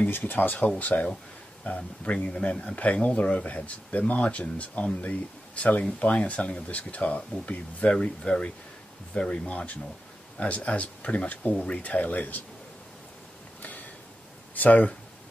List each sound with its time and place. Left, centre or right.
0.1 s speech: left
14.5 s speech: left